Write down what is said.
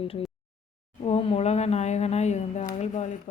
ஓம் உலக நாயகனாய் இருந்து அருள்பாலிப்பவனே.